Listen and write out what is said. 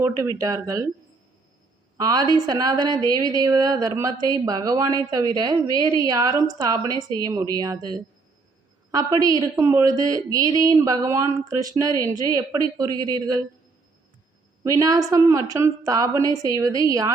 போட்டுவிட்டார்கள். ஆதி சனாதன தேவி தேவதா தர்மத்தை பகவானை தவிர வேறு யாரும் ஸ்தாபனை செய்ய முடியாது. அப்படி இருக்கும் பொழுது கீதையின் பகவான் கிருஷ்ணர் என்று எப்படி கூறுகிறீர்கள்? விநாசம் மற்றும் ஸ்தாபனை செய்வது யார்?